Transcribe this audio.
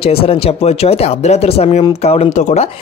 చేశారని చెప్పవచ్చు. అయితే అర్ధరాత్రి సమయం కావడంతో కూడా